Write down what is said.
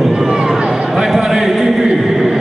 Vai para a equipe.